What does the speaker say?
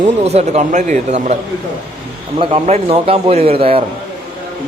3 ദിവസമായിട്ട് കംപ്ലൈൻറ്റ് ചെയ്തിട്ട് നമ്മളെ കംപ്ലൈൻറ്റ് നോക്കാൻ പോലും ഇവർ തയ്യാറില്ല.